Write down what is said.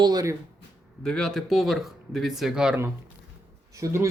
Доларів. Дев'ятий поверх, дивіться, як гарно. Що, друзі,